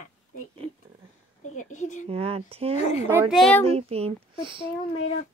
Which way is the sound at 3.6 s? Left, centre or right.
Right.